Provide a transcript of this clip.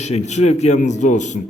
Sürekli yanınızda olsun.